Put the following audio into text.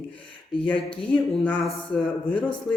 Які у нас виросли.